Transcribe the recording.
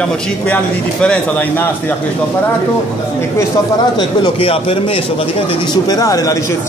Abbiamo 5 anni di differenza dai nastri a questo apparato e questo apparato è quello che ha permesso praticamente di superare la ricezione.